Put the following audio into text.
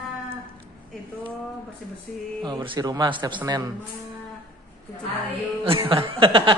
Itu bersih-bersih. Oh, bersih rumah setiap Senin. Rumah, cuci baju.